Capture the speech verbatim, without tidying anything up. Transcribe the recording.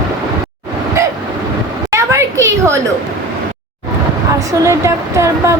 আবার কি হলো? আসলে ডাক্তার বাবু।